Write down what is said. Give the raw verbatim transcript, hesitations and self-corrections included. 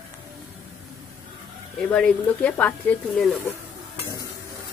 এবার এগুলোকে পাত্রে তুলে নেব।